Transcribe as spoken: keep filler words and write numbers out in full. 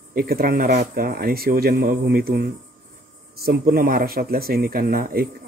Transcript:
एकत्र आणणार आहात का आणि शिवजन्मभूमीतून संपूर्ण महाराष्ट्रातल्या सैनिकांना एक?